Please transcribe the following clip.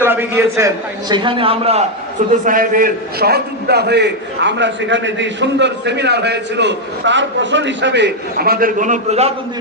ক্লাবে গিয়েছেন, সেখানে আমরা ছোট সাহেবের সহযোদ্ধা হয়ে আমরা সেখানে যে সুন্দর সেমিনার হয়েছিল তার ফসল হিসাবে আমাদের গণপ্রজাতন্ত্রী।